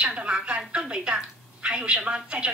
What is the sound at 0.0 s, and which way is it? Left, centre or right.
A woman's voice, right.